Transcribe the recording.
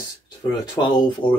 For a 12 or a